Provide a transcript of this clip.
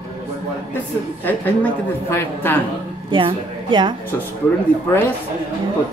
I make it five times. Yeah. So put in the press, put.